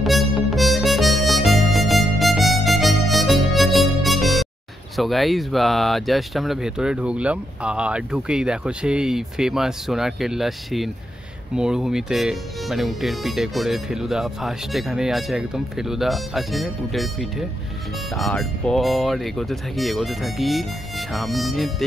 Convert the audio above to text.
So guys, just আমরা ভেতরে ঢুকলাম, আর ঢুকেই দেখো সেই ফেমাস সোনার কেল্লার সিন, মরুভূমিতে মানে উটের পিঠে করে ফেলুদা ফার্স্ট এখানেই আছে, একদম ফেলুদা আছে উটের পিঠে। তারপর এগোতে থাকি এগোতে থাকি, সামনে।